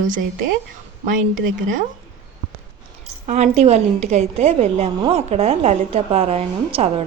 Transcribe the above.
రోజైతే మా ఇంటి దగ్గర ఆంటీ వాళ్ళ ఇంటికి అయితే వెళ్ళాము. అక్కడ లలిత పారాయణం చదవడం.